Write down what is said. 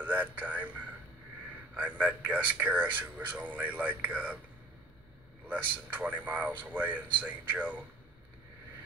That time, I met Gus Karras, who was only like less than 20 miles away in St. Joe.